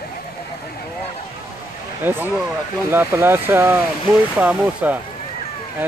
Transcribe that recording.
Es la plaza muy famosa.